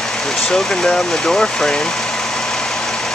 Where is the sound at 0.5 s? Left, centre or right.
Centre.